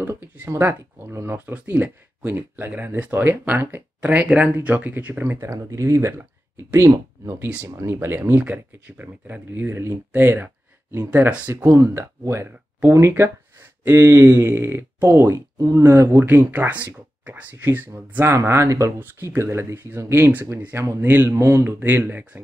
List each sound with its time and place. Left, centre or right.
0.0 s speech: right
5.2 s speech: right
11.5 s speech: right
18.3 s speech: right
18.9 s speech: right
21.6 s speech: right